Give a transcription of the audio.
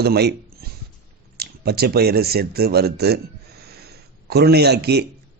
கோதுமை, பச்சைப்பயிறு சேர்த்து வறுத்து குருணையாக்கி.